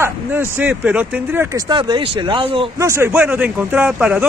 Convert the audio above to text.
No sé, pero tendría que estar de ese lado. No soy bueno de encontrar para dónde.